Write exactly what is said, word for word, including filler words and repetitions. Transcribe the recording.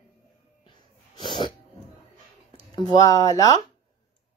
Voilà.